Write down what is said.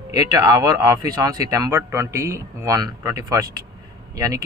At our office on September 21st, यानी कि।